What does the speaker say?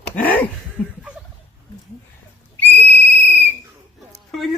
তুমি।